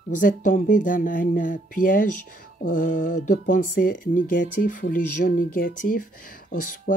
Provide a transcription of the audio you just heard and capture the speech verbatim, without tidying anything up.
Vous êtes tombé dans un piège euh, de pensée négative ou les jeux négatifs, soit.